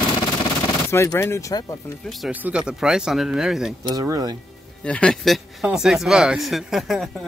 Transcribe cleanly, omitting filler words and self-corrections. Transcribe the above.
It's my brand new tripod from the thrift store. It's still got the price on it and everything. Does it really? Yeah, right there. $6.